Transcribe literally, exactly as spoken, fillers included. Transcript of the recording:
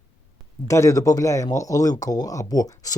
Далі додаємо оливкову або